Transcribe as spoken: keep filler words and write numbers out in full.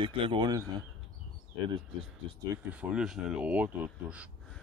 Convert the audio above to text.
Geht gleich gar nicht, ne? Ja, das, das, das Zeug geht voll schnell an, da, da.